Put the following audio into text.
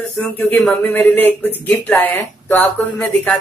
हूँ क्योंकि मम्मी मेरे लिए कुछ गिफ्ट लाए हैं, तो आपको भी मैं दिखा।